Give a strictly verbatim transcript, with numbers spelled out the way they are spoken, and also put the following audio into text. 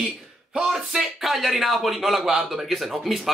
Forse Cagliari-Napoli non la guardo perché sennò mi spavento.